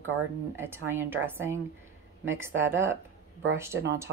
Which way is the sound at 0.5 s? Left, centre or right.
Centre.